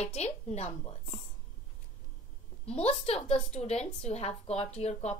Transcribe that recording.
In numbers. Most of the students, you have got your copy.